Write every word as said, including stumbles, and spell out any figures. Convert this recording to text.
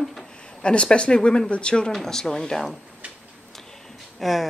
And especially women with children are slowing down. Uh,